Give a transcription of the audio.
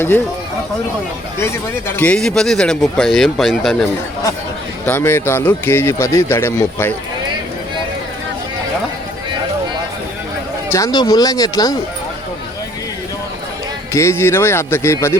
KG 10 దడెం 30. ఏం ఇంతనే టమాటాలు కేజీ 10 దడెం 30. చందు ముల్లంగి ఎట్లా? కేజీ 20, అర్ధ కేజీ 10.